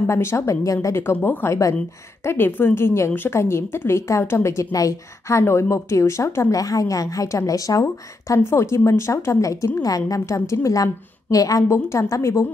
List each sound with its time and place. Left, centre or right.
0.0 s a woman's voice: left
1.2 s a woman's voice: left
4.7 s a woman's voice: left
5.4 s a woman's voice: left
6.5 s a woman's voice: left
8.4 s a woman's voice: left
11.7 s a woman's voice: left